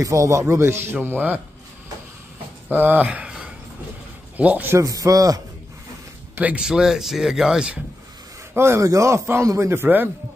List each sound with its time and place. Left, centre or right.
0.0 s a man's voice: right
2.7 s a man's voice: right
4.7 s speech: right
6.4 s speech: centre
8.5 s a man's voice: right